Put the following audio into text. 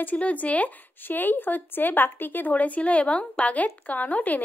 যে সেই হচ্ছে বাঘটিকে ধরেছিল এবং বাঘের কানও টেনে।